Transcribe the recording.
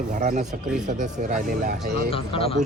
घराणं सक्रिय सदस्य राहिलेला आहे बाबू.